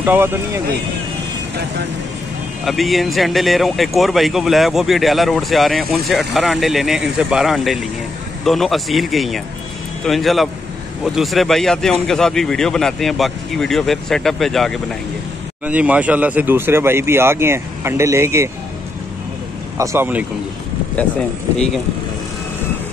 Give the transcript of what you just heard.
टूटा हुआ तो नहीं है कोई? अभी ये इनसे अंडे ले रहा हूँ। एक और भाई को बुलाया, वो भी अडियाला रोड से आ रहे हैं, उनसे 18 अंडे लेने हैं, इनसे 12 अंडे लिए हैं, दोनों असील के ही हैं। तो इंशाल्लाह वो दूसरे भाई आते हैं, उनके साथ भी वीडियो बनाते हैं, बाकी की वीडियो फिर सेटअप पे जाके बनाएंगे। जी माशाल्लाह से दूसरे भाई भी आ गए हैं अंडे लेके। अस्सलाम वालेकुम जी, कैसे हैं? ठीक हैं।